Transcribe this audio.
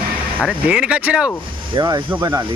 అరే దేనికి వచ్చినావు? ఏమో ఇసుకపోయినా.